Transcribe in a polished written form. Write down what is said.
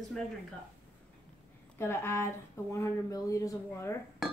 This measuring cup. Gotta add the 100 milliliters of water.